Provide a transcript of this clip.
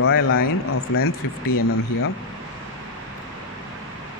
Draw a line of length 50 mm here.